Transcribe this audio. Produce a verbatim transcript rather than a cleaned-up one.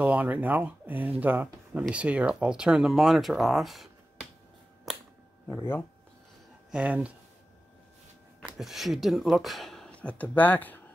On right now, and uh, let me see here. I'll turn the monitor off. There we go. And if you didn't look at the back,